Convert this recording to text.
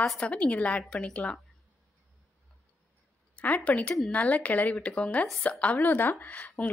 பாஸ்தாவை நீங்கள் இதில் ஆட் பண்ணிக்கலாம். ஆட் பண்ணிவிட்டு நல்லா கிளறி விட்டுக்கோங்க. ஸோ அவ்வளோதான்.